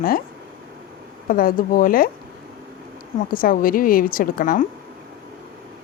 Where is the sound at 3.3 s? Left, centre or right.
Left.